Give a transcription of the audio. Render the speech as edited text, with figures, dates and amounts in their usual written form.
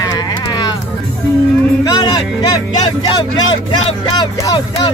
Go lên, vô, vô, vô, vô, vô, vô, vô.